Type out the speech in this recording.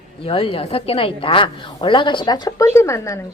16개나 있다. 올라가시다 첫 번째 만나는.